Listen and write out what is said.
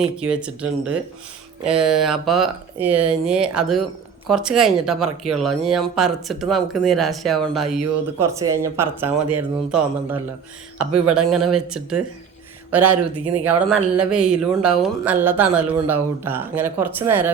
നീക്കി വെച്ചിട്ടുണ്ട്. അപ്പോൾ ഇനി അത് കുറച്ച് കഴിഞ്ഞിട്ടാണ് പറിക്കുകയുള്ളൂ. ഇനി ഞാൻ പറിച്ചിട്ട് നമുക്ക് നിരാശയാവണ്ട, അയ്യോ ഇത് കുറച്ച് കഴിഞ്ഞ് പറിച്ചാൽ മതിയായിരുന്നു എന്ന് തോന്നണ്ടല്ലോ. അപ്പോൾ ഇവിടെ ഇങ്ങനെ വെച്ചിട്ട് ഒരരുതിക്ക് നിൽക്കുക. അവിടെ നല്ല വെയിലും ഉണ്ടാവും, നല്ല തണലും ഉണ്ടാവും കേട്ടോ. അങ്ങനെ കുറച്ച് നേരം.